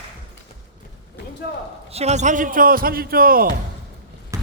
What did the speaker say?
시간 30초, 30초.